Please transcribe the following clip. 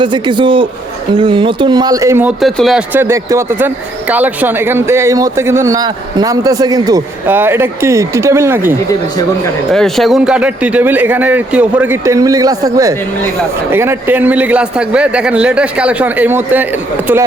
কিছু নতুন মাল এই মুহূর্তে চলে আসছে, দেখতে পাচ্ছেন কালেকশন। এখান থেকে এই মুহূর্তে কিন্তু নামতেছে কিন্তু। এটা কি টি টেবিল নাকি? সেগুন কাঠের। সেগুন কাঠের টি টেবিল। এখানে কি উপরে কি 10 মিলি গ্লাস থাকবে? 10 milli glass. এখানে 10 মিলি গ্লাস থাকবে। দেখেন লেটেস্ট কালেকশন এই মুহূর্তে চলে।